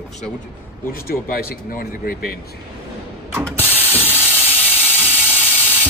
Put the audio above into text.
So we'll just do a basic 90-degree bend.